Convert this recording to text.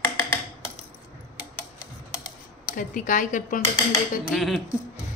கத்தி காய் கட் பண்ணுறதுக்கு கத்தி.